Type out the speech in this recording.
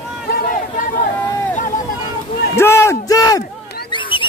John, John!